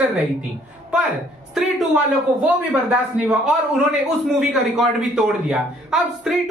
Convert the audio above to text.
रही थी। पर स्त्री 2 वालों को वो भी बर्दाश्त नहीं हुआ और उन्होंने उस मूवी का रिकॉर्ड भी तोड़ दिया। अब स्त्री